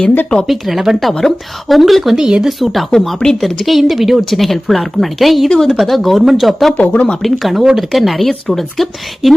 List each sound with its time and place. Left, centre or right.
0.4 s speech: centre
2.1 s speech: centre
2.5 s speech: centre
2.9 s speech: centre
3.4 s speech: centre
5.5 s speech: centre
5.7 s speech: centre
6.8 s speech: left
7.2 s speech: centre
7.6 s speech: centre
7.9 s speech: centre